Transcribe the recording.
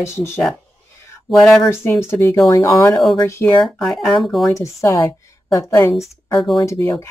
Relationship. Whatever seems to be going on over here, I am going to say that things are going to be okay.